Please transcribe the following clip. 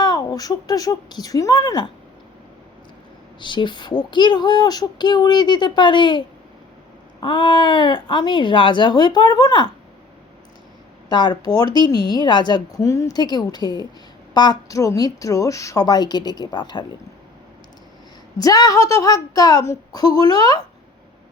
অসুখ টসুখ কিছুই মানে না। সে ফকির হয়ে অসুখকে উড়িয়ে দিতে পারে, আর আমি রাজা হয়ে পারবো না? তারপর দিনই রাজা ঘুম থেকে উঠে পাত্র মিত্র সবাইকে ডেকে পাঠালেন। যা হতভাগ্যা মুখ্যগুলো।